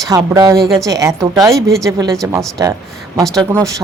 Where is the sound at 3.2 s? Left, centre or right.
Centre.